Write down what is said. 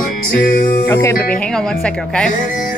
Okay, baby, hang on one second, okay?